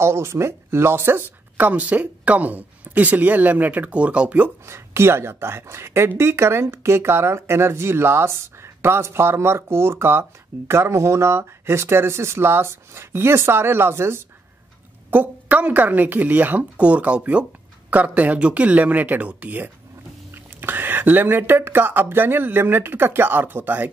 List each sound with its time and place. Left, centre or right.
0.0 s a woman's voice: right
1.7 s speech: right
4.6 s a woman's voice: right
15.0 s speech: right